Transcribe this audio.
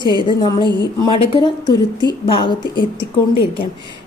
ചെയ്ത് നമ്മൾ ഈ മടക്കര തുരുത്തി ഭാഗത്ത് എത്തിക്കൊണ്ടിരിക്കുകയാണ്.